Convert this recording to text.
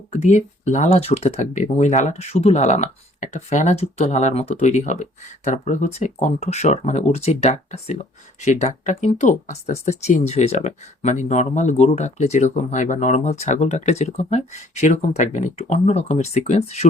দিয়ে লালা ঝরতে থাকবে এবং ওই লালাটা শুধু লালা না, একটা ফেনাযুক্ত লালার মতো তৈরি হবে। তারপরে হচ্ছে কণ্ঠস্বর, মানে ওর যে ডাকটা ছিল সেই ডাকটা কিন্তু আস্তে আস্তে চেঞ্জ হয়ে যাবে। মানে নর্মাল গরু ডাকলে যেরকম হয় বা নর্মাল ছাগল ডাকলে যেরকম হয় সেরকম থাকবে না, একটু অন্য রকমের সিকোয়েন্স শুরু।